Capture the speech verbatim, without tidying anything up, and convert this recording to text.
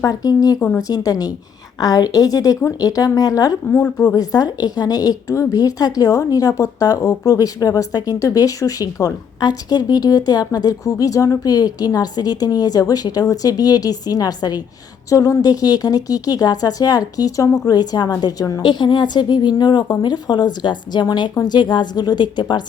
Parking নিয়ে কোনো চিন্তা নেই। আর এই যে দেখুন, এটা মেলার মূল প্রবেশদ্বার। এখানে একটু ভিড় থাকলেও নিরাপত্তা ও প্রবেশ ব্যবস্থা কিন্তু বেশ সুশৃঙ্খল। আজকের ভিডিওতে আপনাদের খুবই জনপ্রিয় একটি নার্সারিতে নিয়ে যাব, সেটা হচ্ছে বিএডিসি নার্সারি। চলুন দেখি এখানে কি কি গাছ আছে আর কি চমক রয়েছে আমাদের জন্য। এখানে আছে বিভিন্ন রকমের ফলজ গাছ, যেমন এখন যে গাছগুলো দেখতে পাচ্ছেন।